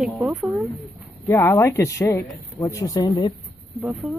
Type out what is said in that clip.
Take both of them? Yeah, I like his shape. What you're saying, babe? Both of them?